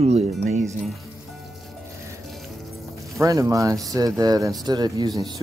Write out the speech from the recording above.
Truly amazing. A friend of mine said that instead of using